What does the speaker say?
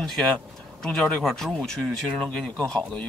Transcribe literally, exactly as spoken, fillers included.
天中间这块织物区域，其实能给你更好的一。